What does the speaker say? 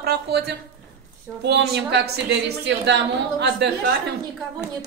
Проходим. Помним, как себя вести в дому, отдыхаем. Никого не.